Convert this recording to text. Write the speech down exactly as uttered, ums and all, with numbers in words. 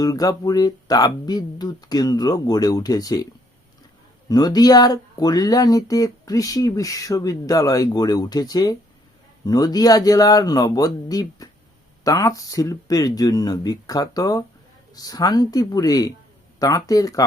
দুর্গাপুরে তাপবিদ্যুৎ কেন্দ্র গড়ে উঠেছে। নদিয়ার কল্যাণীতে কৃষি বিশ্ববিদ্যালয় গড়ে উঠেছে। নদিয়া জেলার নবদ্বীপ তাঁত শিল্পের জন্য বিখ্যাত। শান্তিপুরে তাঁতের।